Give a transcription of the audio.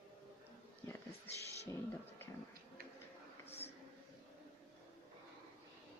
Yeah, that's the shade of the camera.